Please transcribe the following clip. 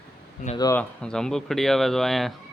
અને જો જંબુખડી હવે જો અહીંયા.